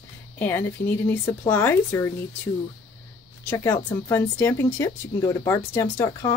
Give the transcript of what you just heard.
And if you need any supplies or need to check out some fun stamping tips, you can go to barbstamps.com